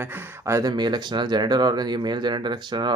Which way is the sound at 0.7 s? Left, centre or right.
Right.